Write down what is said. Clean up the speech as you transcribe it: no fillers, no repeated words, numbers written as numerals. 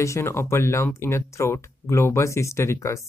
Of a lump in a throat, globus hystericus.